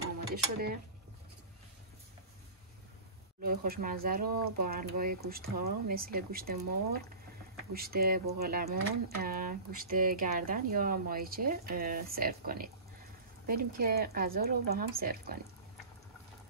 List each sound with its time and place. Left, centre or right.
0.0 s mechanisms: right
3.4 s speech: right